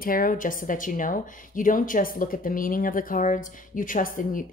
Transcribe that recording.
Tarot, just so that you know, you don't just look at the meaning of the cards, you trust in